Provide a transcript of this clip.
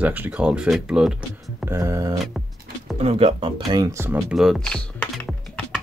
It's actually called Fake Blood. And I've got my paints, my bloods.